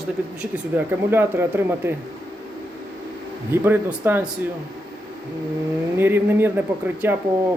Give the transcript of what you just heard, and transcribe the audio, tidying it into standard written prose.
Підключити сюди акумулятори, отримати гібридну станцію, нерівномірне покриття по